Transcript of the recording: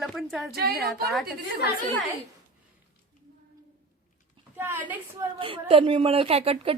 पण चार्जिंग नाही आता 8. तन्वी म्हणाल काय कटकट.